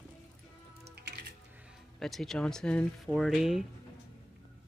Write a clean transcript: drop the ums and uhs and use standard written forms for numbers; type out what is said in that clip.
Betsey Johnson, 40.